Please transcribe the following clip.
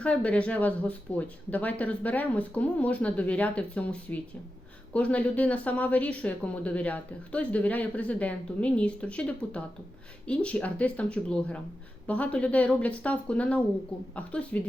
Хай береже вас Господь. Давайте розберемось, кому можна довіряти в цьому світі. Кожна людина сама вирішує, кому довіряти. Хтось довіряє президенту, міністру чи депутату, інші – артистам чи блогерам. Багато людей роблять ставку на науку, а хтось від.